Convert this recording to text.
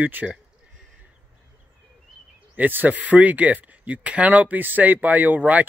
Future. It's a free gift. You cannot be saved by your